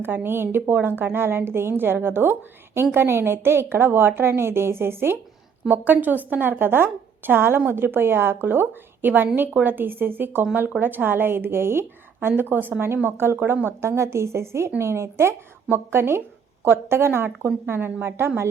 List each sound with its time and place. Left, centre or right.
0.0 s a woman's voice: right